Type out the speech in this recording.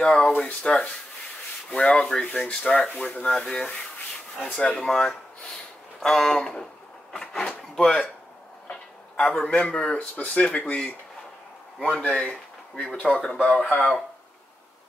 Always starts where all great things start, with an idea inside the mind. But I remember specifically one day we were talking about how